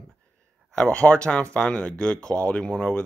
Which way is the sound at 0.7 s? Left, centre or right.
Centre.